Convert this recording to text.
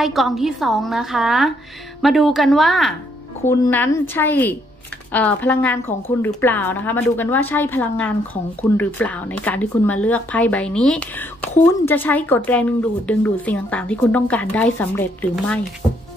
กองที่2นะคะ มาดูกันว่าคุณนั้นใช่ พลังงานของคุณหรือเปล่านะคะ มาดูกันว่าใช่พลังงานของคุณหรือเปล่าในการที่คุณมาเลือกไพ่ใบนี้ คุณจะใช้กฎแรงดึงดูดสิ่งต่างๆที่คุณต้องการได้สำเร็จหรือไม่